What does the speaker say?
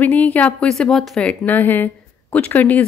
भी नहीं कि आपको इसे बहुत फेंटना है, कुछ करने की।